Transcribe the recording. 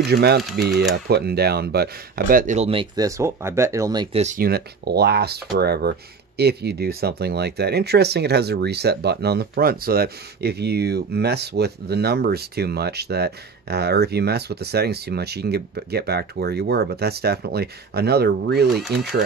Amount to be putting down, but I bet it'll make this, unit last forever if you do something like that. Interesting, it has a reset button on the front so that if you mess with the numbers too much, that or if you mess with the settings too much, you can get back to where you were. But that's definitely another really